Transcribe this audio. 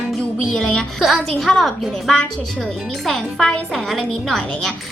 UV อะไรเงี้ย คือเอาจริงถ้าเราแบบอยู่ในบ้านเฉยๆ มีแสงไฟแสงอะไรนิดหน่อยอะไรเงี้ย